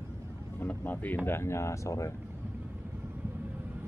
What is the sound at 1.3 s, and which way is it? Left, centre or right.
Speech, left.